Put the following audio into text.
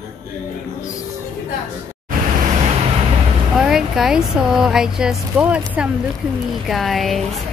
Alright guys, so I just bought some loukoumi, guys.